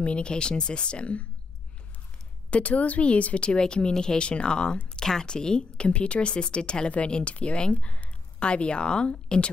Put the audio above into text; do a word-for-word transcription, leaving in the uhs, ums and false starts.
Communication system. The tools we use for two-way communication are CATI, Computer-Assisted Telephone Interviewing, I V R,